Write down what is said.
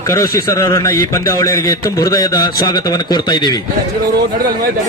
Karoshi sir ಅವರನ್ನ ಈ ಪಂದ್ಯಾವಳಿಗೆ ತುಂಬ ಹೃದಯದ ಸ್ವಾಗತವನ್ನು ಕೋರ್ತಾ ಇದ್ದೀವಿ.